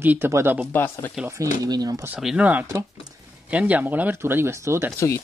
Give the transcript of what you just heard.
Kit poi dopo basta perché l'ho finito, quindi non posso aprire un altro. E andiamo con l'apertura di questo terzo kit.